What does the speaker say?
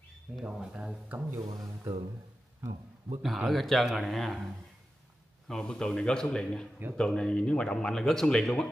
Mấy con người ta cắm vô tường không? Nó hở ra hết trơn rồi nè. Rồi bức tường này rớt xuống liền nha. Bức tường này nếu mà động mạnh là rớt xuống liền luôn á.